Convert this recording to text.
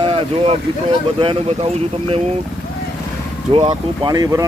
જો મિત્રો, બધાનું બતાવું છું તમને હું. જો આખું પાણી ભરાણ.